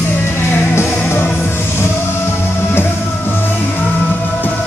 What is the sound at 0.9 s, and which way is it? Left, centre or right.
Music, left.